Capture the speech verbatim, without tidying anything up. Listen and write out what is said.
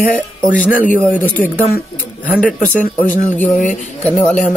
है original give away दोस्तों, एकदम hundred percent original give away करने वाले हम।